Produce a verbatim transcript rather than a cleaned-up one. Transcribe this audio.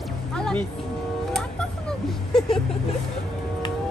লাগতাছে না।